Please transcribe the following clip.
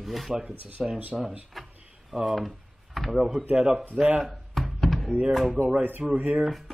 It looks like it's the same size. I'll be able to hook that up to that. The air will go right through here.